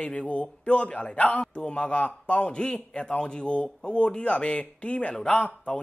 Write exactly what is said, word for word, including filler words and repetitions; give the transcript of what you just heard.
တွေကိုပြောပြလိုက်တာ။သူ့အမကတောင်းကြီးအဲတောင်းကြီးကိုဟိုတီးကပဲတီးမဲ့လို့တာတောင်း။